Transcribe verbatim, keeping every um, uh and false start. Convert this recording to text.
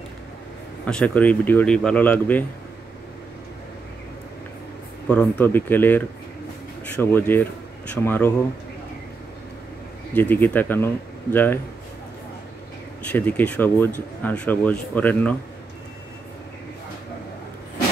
আশা করি ভিডিওটি ভালো লাগবে। পরন্ত বিকেলের সবুজের সমারোহ, যেদিকে তাকানো যায় সেদিকে সবুজ আর সবুজ অরণ্য।